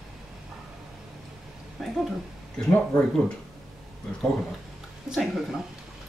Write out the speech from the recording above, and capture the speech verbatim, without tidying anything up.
Wait, hold on. It's not very good, but it's coconut. This ain't coconut.